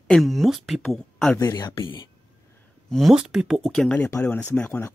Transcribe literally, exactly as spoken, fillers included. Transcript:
And most people are very happy. Most people ukiangalia pale wanasema ya kwamba.